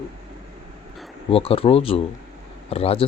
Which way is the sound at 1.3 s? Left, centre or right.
Left.